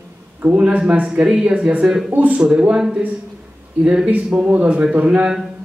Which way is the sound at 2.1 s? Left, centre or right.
Right.